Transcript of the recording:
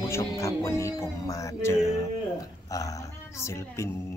ผู้ชมครับวันนี้ผมมาเจอ ศิลปิน